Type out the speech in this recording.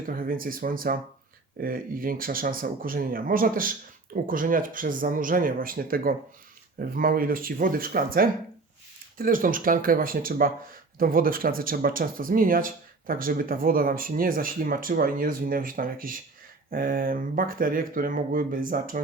Trochę więcej słońca i większa szansa ukorzenienia. Można też ukorzeniać przez zanurzenie właśnie tego w małej ilości wody w szklance. Tyle, że tą szklankę właśnie trzeba, tą wodę w szklance trzeba często zmieniać, tak żeby ta woda tam się nie zaślimaczyła i nie rozwinęły się tam jakieś bakterie, które mogłyby zacząć.